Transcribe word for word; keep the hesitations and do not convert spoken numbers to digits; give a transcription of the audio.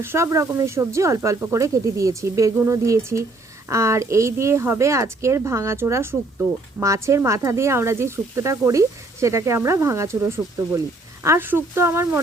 সব রকমের সবজি অল্প অল্প করে কেটে দিয়েছি, বেগুনও দিয়েছি। আর এই দিয়ে হবে আজকের ভাঙাচোরা শুক্তো। মাছের মাথা দিয়ে আমরা যে শুক্তোটা করি সেটাকে আমরা ভাঙাচোরা শুক্তো বলি। আর শুক্তো আমার মনে